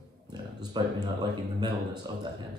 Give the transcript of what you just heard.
Yeah, despite me not liking the metalness of that handle.